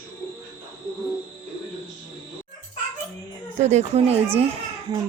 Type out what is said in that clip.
তো দেখুন এই যে।